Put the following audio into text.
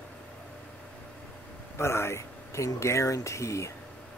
But I can guarantee